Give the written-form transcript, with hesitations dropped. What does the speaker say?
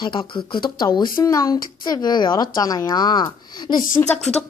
제가 그 구독자 50명 특집을 열었잖아요. 근데 진짜 구독